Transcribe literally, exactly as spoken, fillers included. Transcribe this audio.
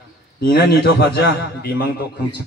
Nina nito paja bimang to.